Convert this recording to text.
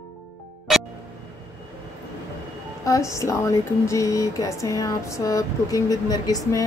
अस्सलाम वालेकुम जी, कैसे हैं आप सब। कुकिंग विद नरगिस में।